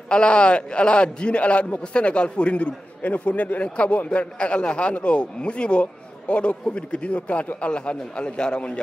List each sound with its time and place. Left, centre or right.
0.1 s a man's voice: centre